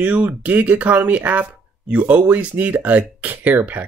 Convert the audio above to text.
New gig economy app, you always need a care package.